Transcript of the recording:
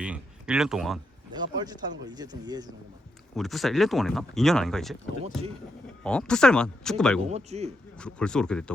1년 동안. 내가 뻘짓하는 걸 이제 좀 이해해 주는구만. 우리 풋살 1년 동안 했나? 2년 아닌가 이제? 넘었지. 어? 풋살만, 축구 말고. 넘었지. 벌써 그렇게 됐다고?